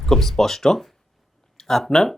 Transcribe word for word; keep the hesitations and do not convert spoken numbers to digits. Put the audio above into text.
খুব স্পষ্ট। আপনার।